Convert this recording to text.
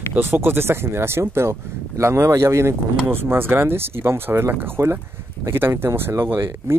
Los focos de esta generación, pero la nueva ya vienen con unos más grandes. Y vamos a ver la cajuela. Aquí también tenemos el logo de